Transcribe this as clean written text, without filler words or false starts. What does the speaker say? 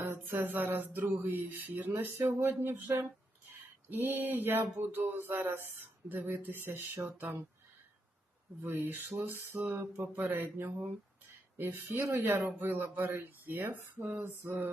Це зараз другий ефір на сьогодні вже. І я буду зараз дивитися, що там вийшло з попереднього ефіру. Я робила барельєф з